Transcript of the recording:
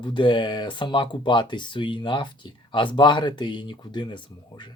Буде сама купатись в своїй нафті, а збагрити її нікуди не зможе.